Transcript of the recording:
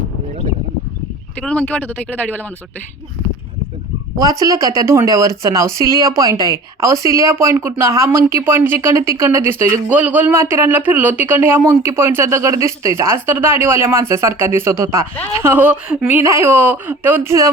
तिकडून मंकी वाटत होता, इकडे दाढीवाला माणूस वाटतोय. वाचलं का त्या धोंड्यावरचं नाव? सिलिया पॉईंट आहे. अहो, सिलिया पॉईंट कुठनं? हा मंकी पॉईंट जिकडं तिकडनं दिसतोय. जे गोल गोल माथेरानला फिरलो तिकडं ह्या मंकी पॉईंटचा दगड दिसतोय. आज तर दाढीवाल्या माणसासारखा दिसत होता. हो, मी नाही हो तो.